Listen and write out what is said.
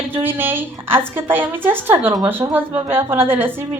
জুড়ি নেই। আজকে তাই আমি চেষ্টা করব সহজভাবে আপনাদের রেসিপি।